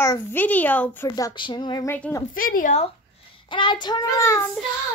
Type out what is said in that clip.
Our video production, we're making a video, and I turn around.